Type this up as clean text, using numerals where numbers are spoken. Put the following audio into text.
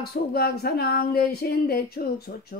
소각 산항 대신 대축 소축.